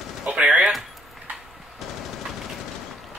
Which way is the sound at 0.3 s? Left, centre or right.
Right.